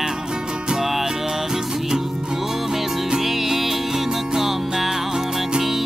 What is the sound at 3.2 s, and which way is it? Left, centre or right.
Music, centre.